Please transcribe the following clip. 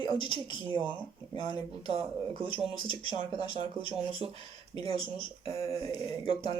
Acı çekiyor. Yani burada kılıç onlusu çıkmış arkadaşlar. Kılıç onlusu biliyorsunuz gökten.